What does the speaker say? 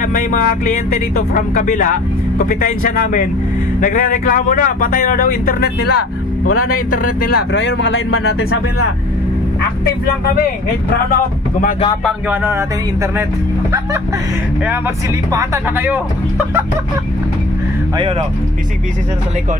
May mga kliyente dito from kabila, kompetensya namin, nagre-reklamo na, patay na daw internet nila. Wala na internet nila. Pero ayun mga lineman natin, sabi nila, active lang kami, kahit brown out, gumagapang yung ano natin internet. Kaya magsilipatan na kayo. Ayun o, busy-busy sila sa likod.